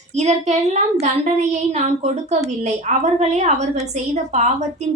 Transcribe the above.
இதற்கெல்லாம் தண்டனையை நான் கொடுக்கவில்லை. அவர்களே அவர்கள் செய்த பாவத்தின்.